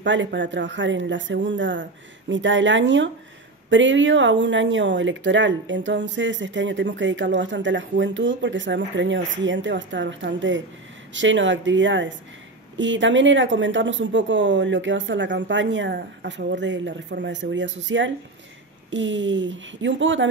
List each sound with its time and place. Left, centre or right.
0.0 s speech: right